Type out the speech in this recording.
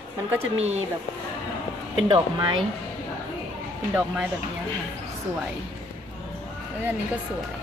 มันก็จะมีแบบ เป็นดอกไม้ เป็นดอกไม้แบบนี้ค่ะ สวย เอออันนี้ก็สวย